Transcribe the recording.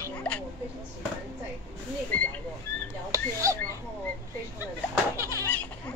我非常喜欢在那个角落聊天，然后非常的凉爽。